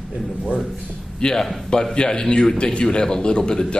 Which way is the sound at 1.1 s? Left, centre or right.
Left.